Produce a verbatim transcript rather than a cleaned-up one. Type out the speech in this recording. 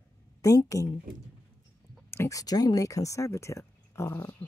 Thinking, extremely conservative. Uh,